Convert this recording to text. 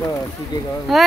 सिकेको।